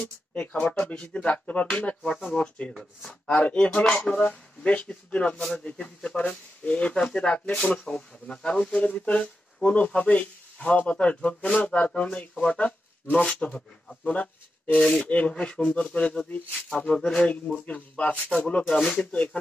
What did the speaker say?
এই খাবারটা বেশি দিন রাখতে পারবেন না, খাবারটা নষ্ট হয়ে যাবে। আর এইভাবে আপনারা বেশ কিছুদিন আপনারা রেখে দিতে পারেন, এটাতে রাখলে কোনো সমস্যা হবে না, কারণ তো এর ভিতরে কোনোভাবেই হাওয়া বাতাস ঢুকবে না, যার কারণে এই খাবারটা নষ্ট হবে না। আপনারা এইভাবে সুন্দর করে যদি আপনাদের এই মুরগির বাচ্চাগুলোকে, আমি কিন্তু এখানে।